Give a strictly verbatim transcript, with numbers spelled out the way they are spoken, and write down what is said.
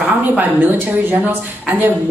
Surrounded by military generals, and they have